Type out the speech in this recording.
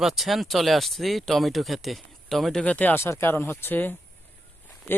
পাচ্ছেন চলে আসছি টমেটো খেতে। টমেটো খেতে আসার কারণ হচ্ছে।